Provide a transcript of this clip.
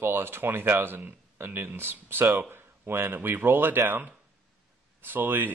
Ball has 20,000 newtons. So when we roll it down, slowly.